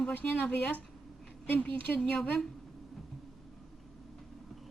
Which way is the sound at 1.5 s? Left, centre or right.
Left.